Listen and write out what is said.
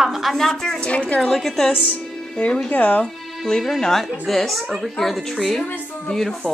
I'm not very technical. There we go. Look at this. There we go. Believe it or not, this over here, the tree, beautiful.